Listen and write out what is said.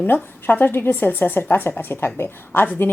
27 degree সেলসিয়াসের কাছাকাছি থাকবে। আজ দিনে।